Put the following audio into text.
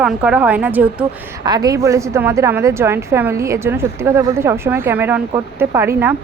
On করা হয় না, যেহেতু আগেই বলেছি তোমাদের আমাদের জয়েন্ট ফ্যামিলি, এর জন্য সত্যি কথা বলতে সবসময় ক্যামেরা অন করতে পারি না।